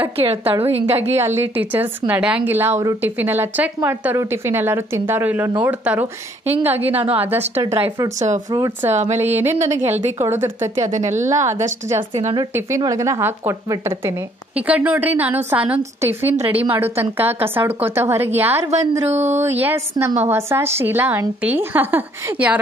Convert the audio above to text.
ಕೇಳ್ತಾಳು. ಹಿಂಗಾಗಿ ಅಲ್ಲಿ ಟೀಚರ್ಸ್ ನಡೆಯಂಗಿಲ್ಲ, ಅವರು ಟಿಫಿನ್ ಎಲ್ಲ ಚೆಕ್ ಮಾಡ್ತಾರೋ, ಟಿಫಿನ್ ಎಲ್ಲರೂ ತಿಂದಾರೋ ಇಲ್ಲೋ ನೋಡ್ತಾರೋ. ಹಿಂಗಾಗಿ ನಾನು ಆದಷ್ಟು dry fruits, fruits, ಆಮೇಲೆ ಏನೇನು ನನಗೆ ಹೆಲ್ದಿ ಕೊಡೋದಿರ್ತೈತಿ ಅದನ್ನೆಲ್ಲ ಆದಷ್ಟು ಜಾಸ್ತಿ ನಾನು ಟಿಫಿನ್ ಒಳಗನ ಹಾಕಿ ಕೊಟ್ಬಿಟ್ಟಿರ್ತೀನಿ. ಈ ಕಡೆ ನೋಡ್ರಿ, ನಾನು ಸಾನೊಂದು ಟಿಫಿನ್ ರೆಡಿ ಮಾಡೋ ತನಕ ಕಸ ಹೊಡ್ಕೋತ ಹೊರಗೆ ಯಾರು ಬಂದರು? ಎಸ್, ನಮ್ಮ ಹೊಸ ಶೀಲಾ ಆಂಟಿ. ಯಾರು.